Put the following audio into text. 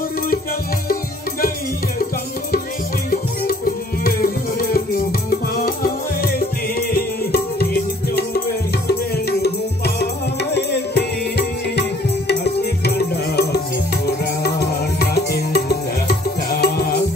ޖަންގައްޔަކަށް ހިތި ހުރެ ރުހުމާއެކީ، ހިނިތުންވެ ހުރެ ރުހުމާއެކީ، ހަށިގަނޑާ މި ފުރާނަ އެއްލާލާ.